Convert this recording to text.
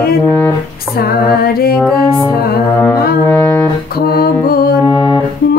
সা রে গা সা মা খবর।